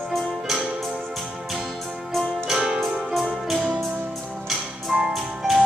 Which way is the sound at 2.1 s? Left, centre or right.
Centre.